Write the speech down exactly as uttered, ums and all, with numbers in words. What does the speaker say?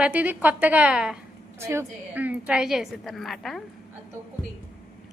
ప్రతిదీ కొత్తగా చూ ట్రై చేసిద్ది అనమాట. అది తొక్కుది.